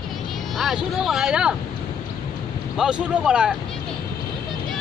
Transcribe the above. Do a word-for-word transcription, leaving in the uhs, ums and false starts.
À, sút nước vào này nhá. Vâng, sút nước vào này.